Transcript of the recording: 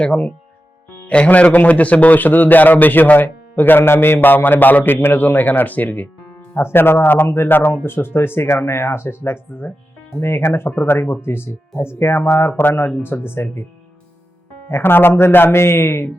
এখন এখন এরকম হইতেছে, ভবিষ্যতে যদি আরো বেশি হয়, ওই কারণে আমি মানে ভালো ট্রিটমেন্টের জন্য এখানে আসছি আর কি। আজকে আলহামদুলিল্লাহ আল্লাহর মধ্যে সুস্থ হয়েছি, এই কারণে হাসি লাগতেছে। আমি এখানে 17 তারিখ ভর্তি হয়েছি, আজকে আমার প্রায় 9 দিন চলতেছে আর কি। এখন আলহামদুলিল্লাহ আমি।